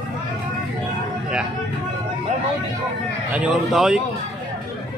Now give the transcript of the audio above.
हाँ जी, और बताओ जी।